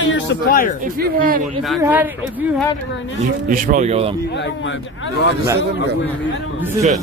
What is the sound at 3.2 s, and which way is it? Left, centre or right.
Speech, right.